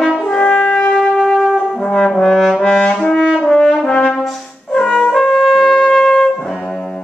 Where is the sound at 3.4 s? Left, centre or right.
Centre.